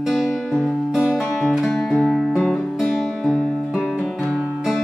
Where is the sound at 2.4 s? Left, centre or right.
Centre.